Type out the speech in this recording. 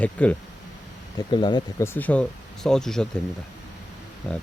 댓글란에 댓글 써주셔도 됩니다.